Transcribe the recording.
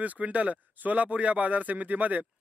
वीस क्विंटल सोलापूर या बाजार समितीमध्ये.